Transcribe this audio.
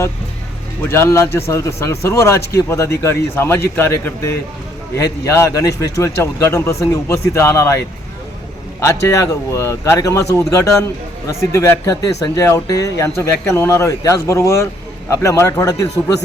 व जालनाचे सर्व राजकीय पदाधिकारी, सामाजिक कार्यकर्ते हे या गणेश फेस्टिवलच्या उद्घाटन प्रसंगी उपस्थित राहणार आहेत. आजच्या या कार्यक्रमाचं उद्घाटन प्रसिद्ध व्याख्याते संजय आवटे यांचं व्याख्यान होणार आहे. त्याचबरोबर आपल्या मराठवाड्यातील सुप्रसिद्ध